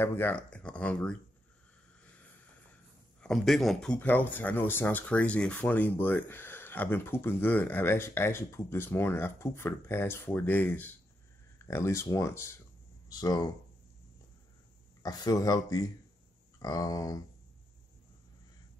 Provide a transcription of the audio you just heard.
Haven't got hungry. I'm big on poop health. I know it sounds crazy and funny, but I've been pooping good. I actually pooped this morning. I've pooped for the past 4 days, at least once. So I feel healthy.